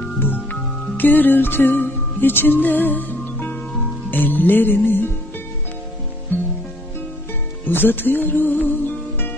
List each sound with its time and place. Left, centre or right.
0.2 s music: left
7.6 s music: left